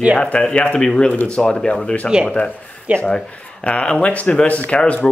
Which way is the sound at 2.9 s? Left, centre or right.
Right.